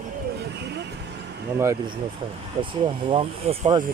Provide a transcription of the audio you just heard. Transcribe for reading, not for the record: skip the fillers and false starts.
На набережную. Спасибо вам, с праздником.